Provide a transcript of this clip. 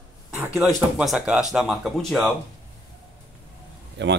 Aqui nós estamos com essa caixa da marca Mundial. É uma